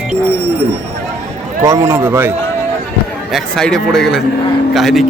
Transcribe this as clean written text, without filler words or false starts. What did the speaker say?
কয় মন হবে ভাই? এক সাইডে পড়ে গেলেন, কাহিনী।